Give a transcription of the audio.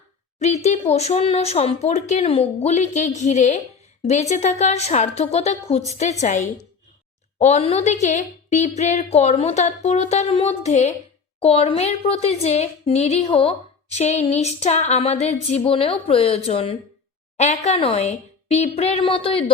প্রীতিপ্রসন্ন সম্পর্কের মুখগুলিকে ঘিরে বেঁচে থাকার সার্থকতা খুঁজতে চাই। অন্যদিকে পিঁপড়ের কর্মতৎপরতার মধ্যে কর্মের প্রতি যে নিরীহ, সেই নিষ্ঠা আমাদের জীবনেও প্রয়োজন। একা নয়, পিঁপড়ের মতোই।